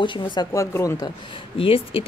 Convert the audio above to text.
Очень высоко от грунта. Есть и